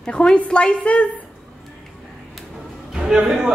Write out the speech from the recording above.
איך אומרים slices? אני אבין.